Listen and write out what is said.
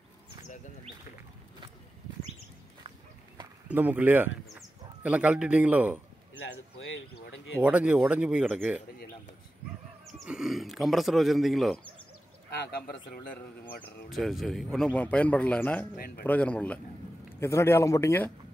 இந்த முக்கு இல்லையா? எல்லாம் கழட்டிட்டீங்களோ? இல்லை, அது போய் உடஞ்சி உடஞ்சி போய் கிடக்கு. உடஞ்சி எல்லாம் போச்சு. கம்ப்ரஸர் வச்சுருந்தீங்களோ? ஆ, கம்ப்ரஸர் உள்ள இருக்கு, மோட்டர் உள்ள. சரி சரி. ஒன்றும் பயன்படலைன்னா பிரயோஜனம் படல. எத்தனை அடி ஆழம் போட்டீங்க?